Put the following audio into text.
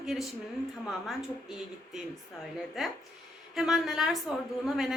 Gelişiminin tamamen çok iyi gittiğini söyledi. Hemen neler sorduğunu ve